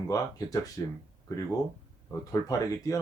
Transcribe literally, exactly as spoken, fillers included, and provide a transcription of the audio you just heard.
개척심 그리고 어, 돌파력이 뛰어난.